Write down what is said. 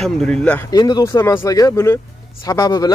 Alhamdulillah. Endi do'stlar, men sizlarga buni sababi bilan.